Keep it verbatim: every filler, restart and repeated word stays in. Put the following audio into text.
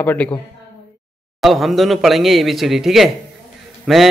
फटाफट लिखो। अब हम दोनों पढ़ेंगे A B C D, ठीक है। मैं।